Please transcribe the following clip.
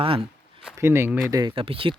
าน พี่เหน่งเมเดย์กับพิชิต